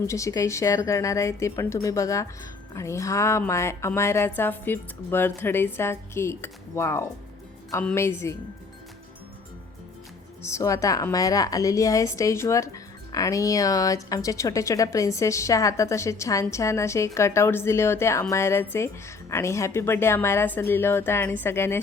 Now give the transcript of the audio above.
तुमच्याशी काही शेअर करणार आहे, ते पण तुम्ही बघा. आणि हा अमायराचा fifth बर्थडेचा cake, wow, amazing. So आता अमायरा आलेली आहे स्टेजवर आणि आमच्या छोट्या छोट्या प्रिन्सेसच्या हातात असे छान छान असे कटआउट्स दिले होते अमायराचे आणि हॅपी बर्थडे अमायरा असं लिहिलं होतं आणि सगळ्यांनी.